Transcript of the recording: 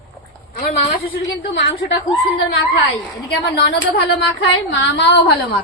আমার মামা শ্বশুর কিন্তু মাংসটা খুব সুন্দর মাখায়, এদিকে আমার ননদও ভালো মাখায়, মামাও ভালো মাখায়।